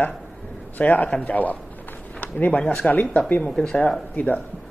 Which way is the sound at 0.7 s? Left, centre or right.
Left.